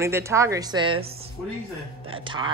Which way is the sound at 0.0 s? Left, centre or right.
Centre.